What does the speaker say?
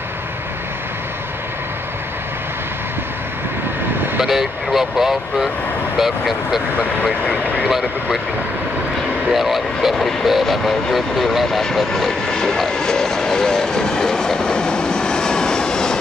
Ryanair 80 Alpha Alpha, traffic and traffic runway 03, line up and wait behind. Yeah, line traffic, runway 03, line up and wait behind, Ryanair 80 Alpha Alpha.